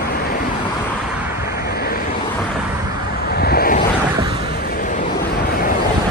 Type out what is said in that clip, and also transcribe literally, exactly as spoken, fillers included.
(no speech)